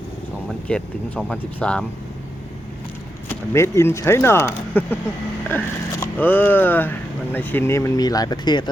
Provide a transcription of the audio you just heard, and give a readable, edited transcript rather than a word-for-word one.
2007 ถึง 2013 Made in China เออ มันในชิ้นนี้มันมีหลายประเทศ